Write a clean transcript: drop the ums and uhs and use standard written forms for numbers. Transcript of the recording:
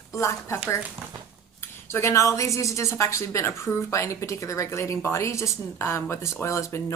Black pepper. So again, not all these usages have actually been approved by any particular regulating body, just what this oil has been